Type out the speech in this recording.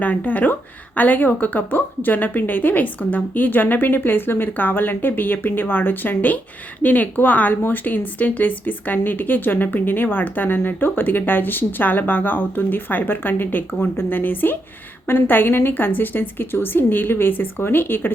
అంటారు. అలాగే ఒక కప్పు జొన్నపిండి అయితే వేసుకుందాం. ఈ జొన్నపిండి ప్లేస్లో మీరు కావాలంటే బియ్యపిండి వాడొచ్చండి. నేను ఎక్కువ ఆల్మోస్ట్ ఇన్స్టెంట్ రెసిపీస్కి అన్నిటికీ జొన్నపిండినే వాడతానన్నట్టు. కొద్దిగా డైజెషన్ చాలా బాగా అవుతుంది, ఫైబర్ కంటెంట్ ఎక్కువ ఉంటుందనేసి మనం తగినన్ని కన్సిస్టెన్సీకి చూసి నీళ్లు వేసేసుకొని ఇక్కడ.